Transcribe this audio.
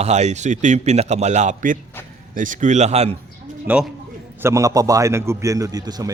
Bahay. So ito yung pinakamalapit na eskwelahan, no? Sa mga pabahay ng gobyerno dito sa may